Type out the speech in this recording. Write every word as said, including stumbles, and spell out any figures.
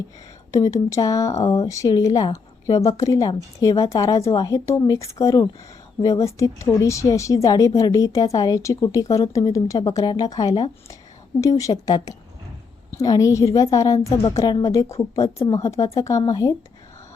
तुम्ही तुमच्या शेळीला किंवा बकरीला हिरवा चारा जो आहे तो मिक्स करून व्यवस्थित थोडीशी अशी जाडी भरडी त्या चाऱ्याची कुटी करून तुम्ही तुमच्या बकऱ्यांना खायला देऊ शकतात. आणि हिरव्या चाऱ्यांचं बकऱ्यांमध्ये खूपच महत्त्वाचं काम आहे.